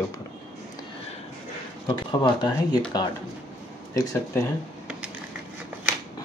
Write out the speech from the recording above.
ऊपर। ओके, अब आता है ये कार्ड, देख सकते हैं।